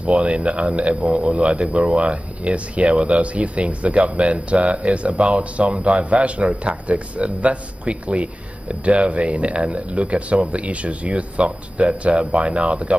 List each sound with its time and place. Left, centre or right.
0.0 s speech: right